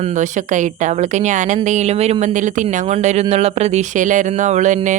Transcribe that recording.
സന്തോഷമൊക്കെ ആയിട്ട്. അവൾക്ക് ഞാൻ എന്തെങ്കിലും വരുമ്പോൾ എന്തെങ്കിലും തിന്നാൻ കൊണ്ടുവരും എന്നുള്ള പ്രതീക്ഷയിലായിരുന്നു അവൾ എന്നെ.